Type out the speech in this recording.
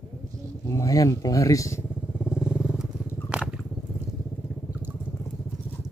Lumayan pelaris.